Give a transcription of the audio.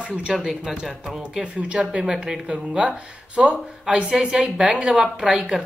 Future देखना चाहता हूँ। ओके, फ्यूचर पे मैं ट्रेड करूंगा। सो ICICI bank जब आप ट्राई करते